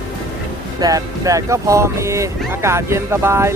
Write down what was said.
แดดก็พอมีอากาศเย็นสบาย